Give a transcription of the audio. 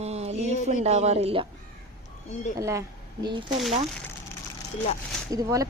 Leaf ഉണ്ടാവാറില്ല അല്ലേ? ലീഫല്ല, ഇല്ല. ഇതുപോലെ.